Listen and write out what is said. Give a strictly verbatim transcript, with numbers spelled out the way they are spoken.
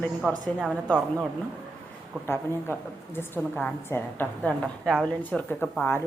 ഇനി കുറച്ച് കഴിഞ്ഞാൽ അവനെ തുറന്നു വിടണം. കുട്ടാപ്പ ഞാൻ ജസ്റ്റ് ഒന്ന് കാണിച്ചു തരാം കേട്ടോ. ഇതുണ്ടോ, രാവിലെ എണീച്ച് പാല്.